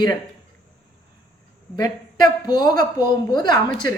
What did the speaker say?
வீரன் வெட்ட போகும்போது அமைச்சர்.